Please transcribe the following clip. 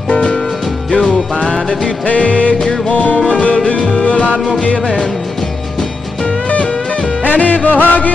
You'll find if you take, your woman will do a lot more giving. And if a hug.